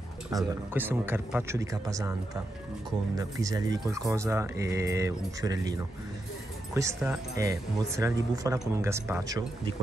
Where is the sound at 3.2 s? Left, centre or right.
Centre.